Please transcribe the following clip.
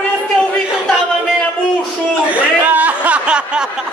Isso que eu vi que tu tava meia buchuda, hein?